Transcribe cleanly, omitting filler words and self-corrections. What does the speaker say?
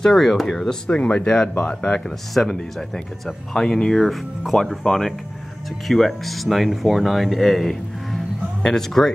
Stereo here. This thing my dad bought back in the 70s, I think. It's a Pioneer Quadraphonic. It's a QX949A, and it's great.